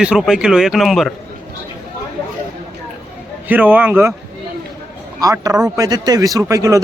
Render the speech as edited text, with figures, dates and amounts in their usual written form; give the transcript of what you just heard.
30 रुपये किलो, एक नंबर. हिरवं वांग 18 रुपये ते 23 रुपये किलो.